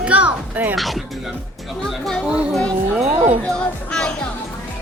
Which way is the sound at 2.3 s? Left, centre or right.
Centre.